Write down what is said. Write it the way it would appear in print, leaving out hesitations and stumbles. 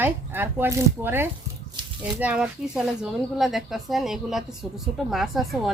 আর কয়েকদিন পরে এই যে আমার পিছনে জমিনগুলো দেখতেছেন, এগুলাতে ছোট ছোট মাছ আছে।